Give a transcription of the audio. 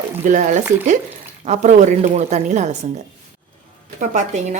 இதில் அலசிட்டு அப்புறம் ஒரு 2-3 தண்ணியில் அலசுங்க. இப்போ பார்த்தீங்கன்னா.